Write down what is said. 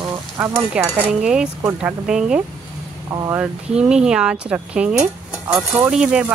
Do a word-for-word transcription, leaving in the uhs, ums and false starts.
तो अब हम क्या करेंगे, इसको ढक देंगे और धीमी ही आंच रखेंगे और थोड़ी देर बाद।